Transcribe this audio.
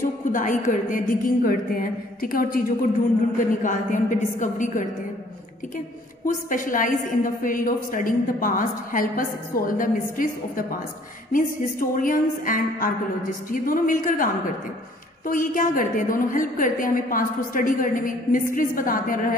जो खुदाई करते हैं, डिगिंग करते हैं, ठीक है, और चीज़ों को ढूंढ ढूंढ कर निकालते हैं, उन पर डिस्कवरी करते हैं, ठीक है। Who specialize in the field of studying the past help us solve the mysteries of the past, means historians and archaeologist, ये दोनों मिलकर काम करते हैं। तो ये क्या करते हैं, दोनों हेल्प करते हैं हमें पास्ट को स्टडी करने में, मिस्ट्रीज बताते हैं,